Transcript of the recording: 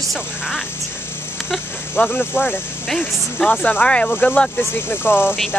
So hot. Welcome to Florida. Thanks. Awesome. All right. Well, good luck this week, Nicole. Thank